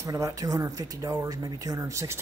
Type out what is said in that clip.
About $250, maybe $260.